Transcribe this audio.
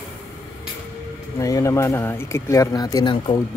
Ngayon naman, i-clear natin ang code.